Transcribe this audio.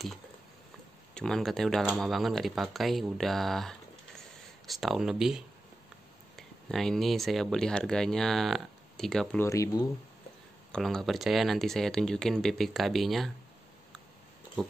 Cuman katanya udah lama banget nggak dipakai, udah setahun lebih. Nah, ini saya beli harganya 30.000. Kalau nggak percaya nanti saya tunjukin BPKB nya.